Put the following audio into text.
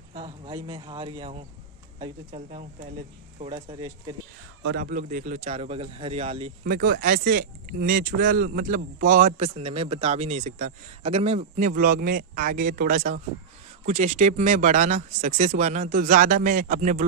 हाँ भाई मैं हार गया हूँ, अभी तो चलता हूँ, पहले थोड़ा सा रेस्ट करिए। और आप लोग देख लो चारों बगल हरियाली, मेरे को ऐसे नेचुरल मतलब बहुत पसंद है, मैं बता भी नहीं सकता। अगर मैं अपने व्लॉग में आगे थोड़ा सा कुछ स्टेप में बढ़ाना सक्सेस हुआ ना तो ज़्यादा मैं अपने।